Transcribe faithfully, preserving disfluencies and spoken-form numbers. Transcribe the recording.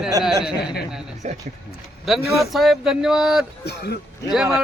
नाही, नाही, नाही, नाही, नाही. धन्यवाद साहेब, धन्यवाद. जय महाराष्ट्र.